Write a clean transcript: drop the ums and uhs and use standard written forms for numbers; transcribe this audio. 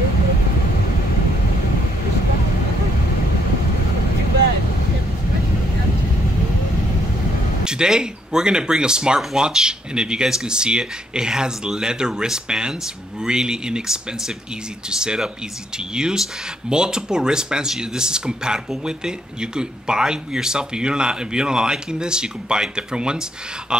Today, we're gonna bring a smartwatch, and if you guys can see it, it has leather wristbands, really inexpensive, easy to set up, easy to use. Multiple wristbands, this is compatible with it. You could buy yourself, if you're not liking this, you could buy different ones.